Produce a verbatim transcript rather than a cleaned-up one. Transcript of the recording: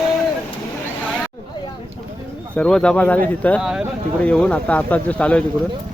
सर्व जमा झाले तिथं. तिकडे येऊन आता आता जस्ट आलोय तिकडून.